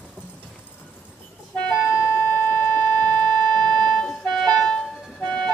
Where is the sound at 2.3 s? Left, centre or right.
Left.